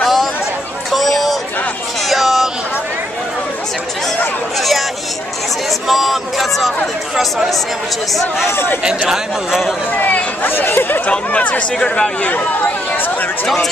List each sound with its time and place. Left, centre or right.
0.0 s chatter: centre
0.9 s a sound: centre
4.6 s chatter: centre
5.7 s a sound: centre
7.2 s a man's voice: centre
8.5 s speech: left
9.1 s a man's voice: centre
9.9 s speech: left
11.1 s speech: left
12.9 s speech: left